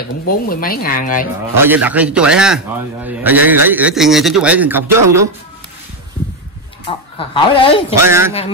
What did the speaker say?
Cũng 40 mấy ngàn rồi. Thôi vậy đặt đi chú Bảy ha. Rồi vậy gửi tiền cho chú Bảy cọc trước không chú? Hỏi đi. Hỏi hả?